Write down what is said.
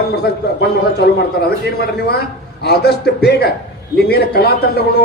ಬಂದ್ ಮಾಡ್ಸಕ್ ಚಾಲೂ ಮಾಡ್ತಾರೆ. ಅದಕ್ಕೆ ಏನು ಮಾಡ್ರಿ ನೀವು, ಆದಷ್ಟು ಬೇಗ ನಿಮ್ಮೇಲೆ ಕಲಾ ತಂಡಗಳು.